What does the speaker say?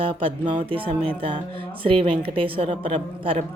Padmavati Sametha Shri Venkateswara.